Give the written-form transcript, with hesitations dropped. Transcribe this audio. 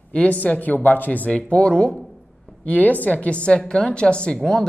Esse aqui eu batizei por U, e esse aqui, secante à segunda,